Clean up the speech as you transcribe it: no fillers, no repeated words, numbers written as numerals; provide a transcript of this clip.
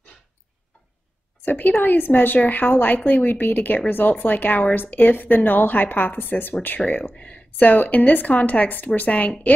So p-values measure how likely we'd be to get results like ours if the null hypothesis were true. So in this context, we're saying